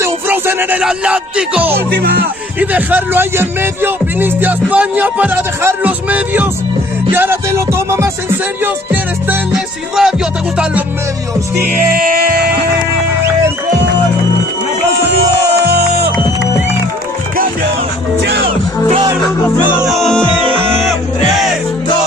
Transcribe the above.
Un Frozen en el Atlántico. Última. Y dejarlo ahí en medio. Viniste a España para dejar los medios. Y ahora te lo toma más en serio. Quieres teles y radio, te gustan los medios. ¡Tiempo! ¡Un aplauso, amigo! ¡Cambio! ¡Chao! ¡Todo el mundo se lo 3, 2.